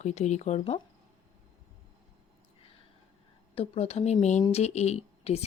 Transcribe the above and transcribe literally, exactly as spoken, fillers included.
তৈরি করব। তো প্রথমে মেইন যে এই রেসিপি।